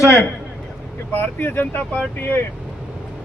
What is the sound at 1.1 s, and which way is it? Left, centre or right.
Speech, left.